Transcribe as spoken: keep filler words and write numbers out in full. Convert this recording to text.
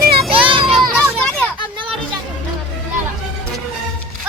અમને મારું.